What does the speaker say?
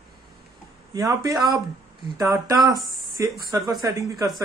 यहाँ पे आप data server setting भी कर सकते।